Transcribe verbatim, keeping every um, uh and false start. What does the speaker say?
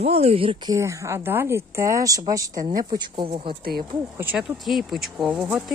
Огірки, а далі теж, бачите, не пучкового типу, хоча тут є і пучкового типу.